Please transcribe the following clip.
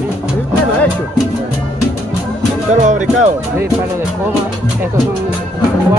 Usted lo ha hecho. ¿Usted lo ha fabricado? Sí, palo de escoba. Estos son.